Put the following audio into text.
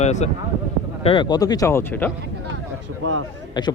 আছে। কাকা, কত কি চাওয়া হচ্ছে এটা? 105। 100।